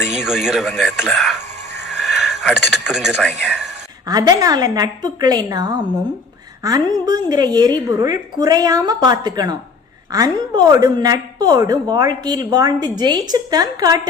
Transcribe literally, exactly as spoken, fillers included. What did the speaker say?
Ego ஈர வெங்காயத்தில் அடிச்சிட்டு பிரிஞ்சிடறாங்க. அதனால நட்புகளை நாமும் அன்புங்கிற எரிபொருள் குறையாம பாத்துக்கணும். அன்போடும் நட்போடும் வாழ்க்கையில் வாழ்ந்து ஜெயிச்சுத்தான் காட்ட.